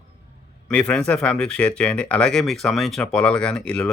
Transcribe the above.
Me friends and ఫ్యామిలీకి share చేయండి. అలాగే మీకు సంబంధించిన పొలాలు కానీ ఇల్లులు.